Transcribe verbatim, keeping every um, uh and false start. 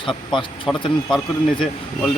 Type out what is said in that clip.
সাত পাঁচ ছটা চ্যানেল পার করে নিয়েছে অলরেডি।